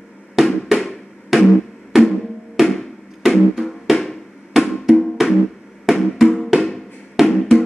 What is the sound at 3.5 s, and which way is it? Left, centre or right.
Music, centre.